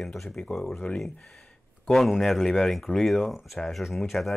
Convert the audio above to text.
Y pico euros de all-in, con un early bird incluido, o sea, eso es mucha.